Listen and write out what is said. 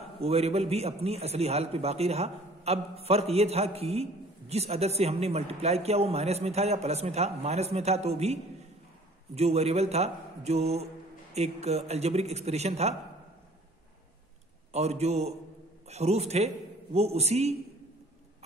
वो वेरिएबल भी अपनी असली हालत पे बाकी रहा। अब फ़र्क ये था कि जिस अदद से हमने मल्टीप्लाई किया वो माइनस में था या प्लस में था। माइनस में था तो भी जो वेरिएबल था, जो एक अलजेब्रिक एक्सप्रेशन था और जो हरूफ थे वो उसी।